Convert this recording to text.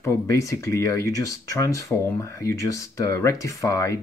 Basically, you just transform, you just rectify